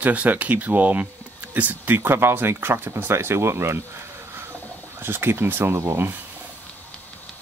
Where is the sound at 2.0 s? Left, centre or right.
Right.